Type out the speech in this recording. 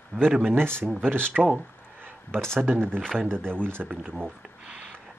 Very menacing, very strong, but suddenly they'll find that their wheels have been removed.